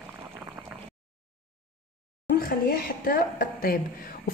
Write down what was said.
ونخليها حتى تطيب.